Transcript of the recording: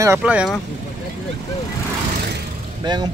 La playa, ¿no? Vean un